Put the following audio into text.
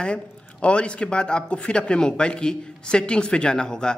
है और इसके बाद आपको फिर अपने मोबाइल की सेटिंग्स पे जाना होगा।